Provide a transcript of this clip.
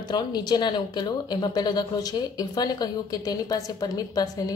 3, નીચેનાને ઉકેલો. એમાં પહેલો દાખલો છે, ઇરફાને કહ્યું કે તેની પાસે પરમિત પાસેની